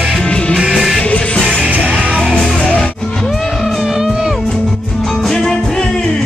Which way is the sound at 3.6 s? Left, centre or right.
Centre.